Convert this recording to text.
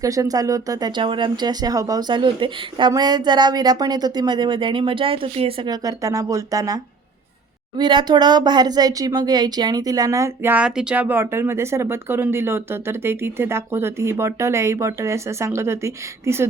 Discussion चालू होतं, त्याच्यावर आमचे असे हावभाव चालू होते. त्यामुळे जरा विरा पण येत होती मध्ये मध्ये आणि मजा येत होती हे सगळं करताना, बोलताना. विरा थोडं बाहेर जायची, मग यायची आणि तिला ना या तिच्या बॉटलमध्ये सरबत करून दिलं होतं, तर ते तिथे दाखवत होती, ही बॉटल आहे, ही बॉटल आहे असं सांगत होती ती.